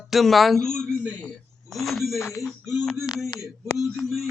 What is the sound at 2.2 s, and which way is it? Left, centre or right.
Speech, left.